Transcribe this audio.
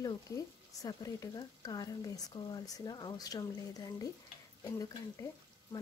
లోకి సపరేట్గా కారం వేసుకోవాల్సిన అవసరం లేదండి, ఎందుకంటే.